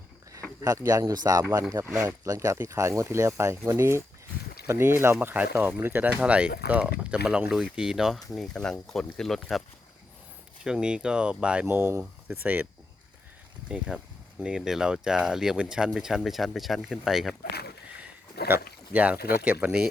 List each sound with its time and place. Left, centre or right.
0.6 s speech: right
2.0 s speech: right; by 9.6 s centre
10.6 s speech: centre
11.6 s speech: right
14.4 s speech: centre
18.4 s speech: right